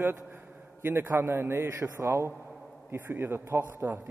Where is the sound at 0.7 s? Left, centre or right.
Right.